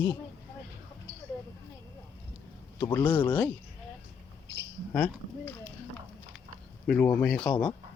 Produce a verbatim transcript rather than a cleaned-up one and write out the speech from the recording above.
ตัวเบ้อเร่อเลย ฮะ ไม่รู้ว่าไม่ให้เข้ามั้ง